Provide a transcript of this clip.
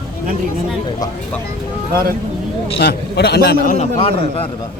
நன்றி நன்றி. பாரத். அண்ணா, அண்ணா, பாடுறேன் பாடுறேன்.